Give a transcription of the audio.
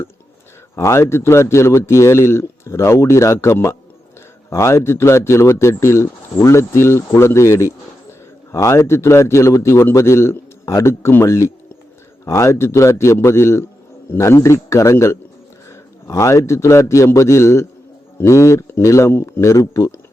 1977இல் rowdy Rakkamma, 1978இல் உள்ளத்தில் குழந்தையடி, 1979இல் அடுக்கு மல்லி, 1980இல் நன்றி கரங்கள், 1980இல் நீர் நிலம் நெருப்பு.